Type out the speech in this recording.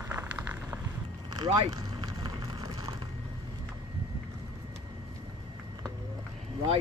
Right. Right.